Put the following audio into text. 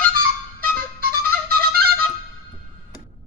(no speech)